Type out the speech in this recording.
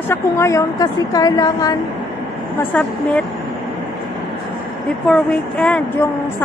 Ako ngayon kasi kailangan masubmit before weekend yung.